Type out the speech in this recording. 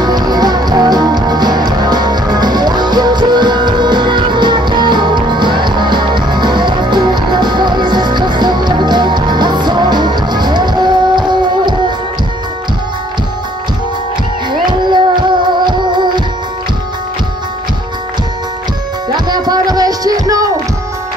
Hello. Hello. Dámy a pánové, ještě jednou.